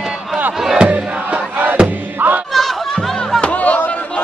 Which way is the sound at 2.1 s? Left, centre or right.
Right.